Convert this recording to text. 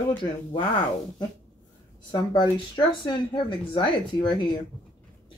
Children, wow. Somebody stressing, having anxiety right here.